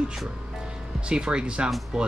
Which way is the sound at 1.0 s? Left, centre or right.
Centre.